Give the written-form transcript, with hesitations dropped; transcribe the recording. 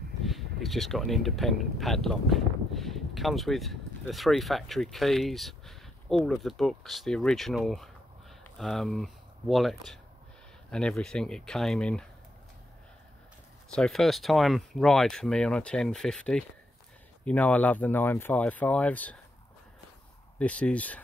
It's just got an independent padlock. It comes with the three factory keys, all of the books, the original wallet and everything it came in. So first time ride for me on a 1050. You know I love the 955s. This is